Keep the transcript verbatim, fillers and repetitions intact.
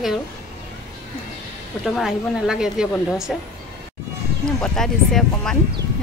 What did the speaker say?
আৰু বৰ্তমান আহিব নালাগে, এতিয়া বন্ধ আছে। বতাহ দিছে অকণমান।